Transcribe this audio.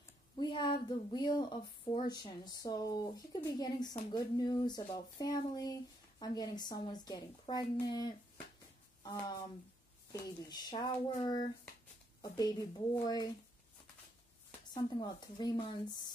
We have the Wheel of Fortune. So he could be getting some good news about family. I'm getting someone's getting pregnant, baby shower, a baby boy, something about 3 months.